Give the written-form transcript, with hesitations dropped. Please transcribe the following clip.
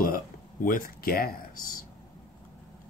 Up with gas.